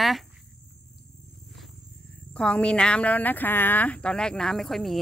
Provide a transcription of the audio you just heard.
คลองมีน้ำแล้วนะคะ ตอนแรกน้ำไม่ค่อยมี